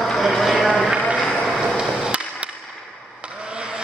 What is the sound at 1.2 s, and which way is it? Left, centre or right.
Run, centre.